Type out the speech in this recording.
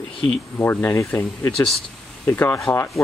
Heat more than anything. It got hot.